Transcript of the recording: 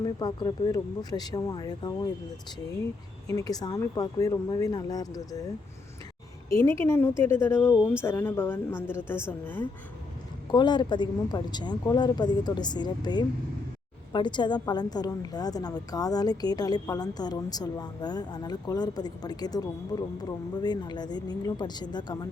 பார்க்குறப்பவே ரொம்ப ஃப்ரெஷ்ஷாகவும் அழகாகவும் இருந்துச்சு. இன்றைக்கி சாமி பார்க்கவே ரொம்பவே நல்லா இருந்தது. இன்றைக்கி நான் 108 தடவை ஓம் சரவண பவன் மந்திரத்தை சொன்னேன். கோளாறு பதிகமும் படித்தேன். கோளாறு பதிகத்தோட சிறப்பே படித்தா தான் பலன் தரும் இல்லை, அதை நம்ம காதால் கேட்டாலே பலன் தரும்னு சொல்லுவாங்க. அதனால் கோளாறு பதிகம் படிக்கிறது ரொம்ப ரொம்ப ரொம்பவே நல்லது. நீங்களும் படிச்சிருந்தா கமெண்ட்.